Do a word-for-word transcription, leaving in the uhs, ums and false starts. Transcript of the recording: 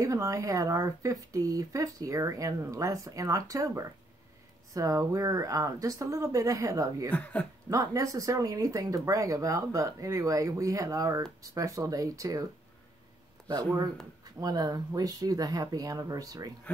And I had our fifty-fifth year in last in October. So we're uh, just a little bit ahead of you. Not necessarily anything to brag about, but anyway, we had our special day too. But we want to wish you the happy anniversary.